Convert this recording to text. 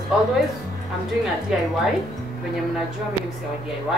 Always, I'm doing a DIY. Venye mnajua mimi ni msee wa DIY.